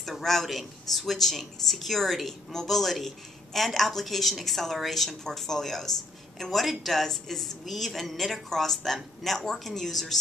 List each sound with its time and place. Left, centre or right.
0.0 s speech: centre